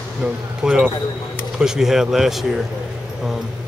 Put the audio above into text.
You know, playoff push we had last year.